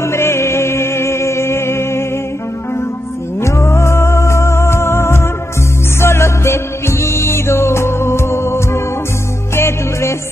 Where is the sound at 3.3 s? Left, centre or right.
Left.